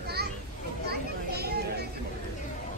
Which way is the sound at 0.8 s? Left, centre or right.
Right.